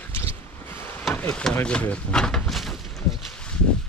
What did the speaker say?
Ekranı görüyorsunuz. Evet.